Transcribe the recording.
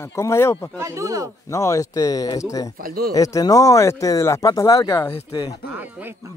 ¿Cómo se llama? Faldudo. No, Faldudo. No, de las patas largas.